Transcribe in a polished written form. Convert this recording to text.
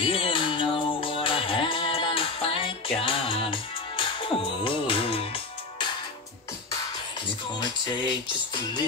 Didn't know what I had and I got. Oh, it's gonna take just a little.